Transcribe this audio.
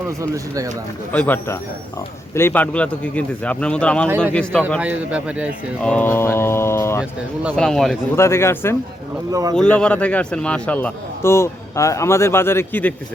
39 টাকা দাম। ওই পাটটা। ও, তাহলে এই পাটগুলা তো কি কিনতেছে আপনার মতন আমার মতন কি স্টক? ব্যাপারী আইছে। ও, আসসালামু আলাইকুম। কোথা থেকে আসছেন? উল্লাপাড়া থেকে আসছেন, মাশাআল্লাহ। তো আমাদের বাজারে কি দেখতেছেন?